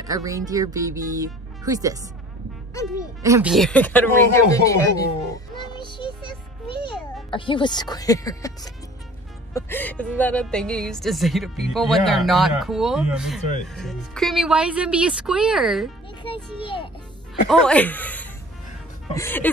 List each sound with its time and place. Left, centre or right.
0.0 s speech: centre
2.7 s speech: centre
3.2 s a woman's voice: centre
5.8 s child singing: centre
6.8 s a child's voice: centre
17.5 s a woman's voice: centre